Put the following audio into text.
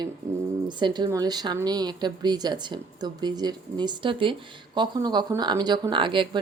Central মলের সামনেই একটা ব্রিজ আছে, তো ব্রিজের নিচটাতে কখনো কখনো আমি যখন আগে একবার।